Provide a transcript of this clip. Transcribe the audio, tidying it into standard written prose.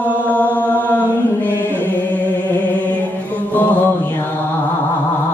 내 고향.